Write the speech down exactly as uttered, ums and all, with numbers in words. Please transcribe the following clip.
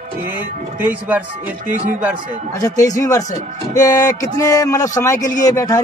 ये तेईस वर्ष, ये तेईसवीं वर्ष है। अच्छा, तेईसवीं वर्ष है। ये कितने मतलब समय के लिए बैठा?